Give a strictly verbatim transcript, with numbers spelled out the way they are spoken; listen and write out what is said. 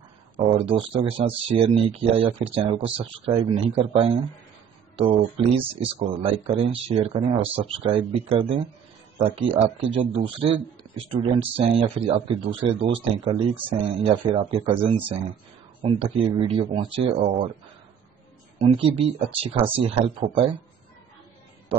और दोस्तों के साथ शेयर नहीं किया या फिर चैनल को सब्सक्राइब नहीं कर पाए हैं तो प्लीज़ इसको लाइक करें, शेयर करें और सब्सक्राइब भी कर दें, ताकि आपके जो दूसरे स्टूडेंट्स हैं या फिर आपके दूसरे दोस्त हैं, कलीग्स हैं या फिर आपके कज़न्स हैं, उन तक ये वीडियो पहुंचे और उनकी भी अच्छी खासी हेल्प हो पाए। तो।